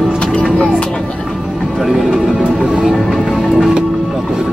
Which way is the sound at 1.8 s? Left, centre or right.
Centre.